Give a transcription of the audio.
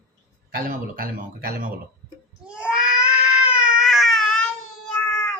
কালেমা বলো, কালেমা, ওকে কালেমা বলো।